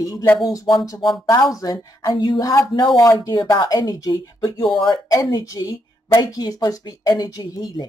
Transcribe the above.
levels 1 to 1000, and you have no idea about energy, but your energy, Reiki is supposed to be energy healing.